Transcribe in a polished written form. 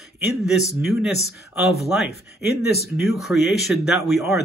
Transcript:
In this newness of life, in this new creation that we are.